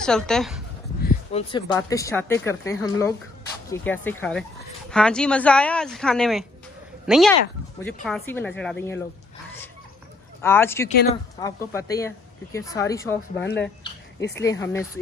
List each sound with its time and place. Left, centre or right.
0.0 s a woman's voice: centre
1.0 s a sound: centre
1.7 s a woman's voice: centre
10.4 s speech: centre
14.2 s speech: centre